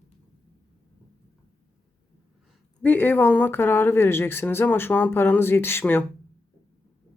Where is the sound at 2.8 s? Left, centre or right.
Centre.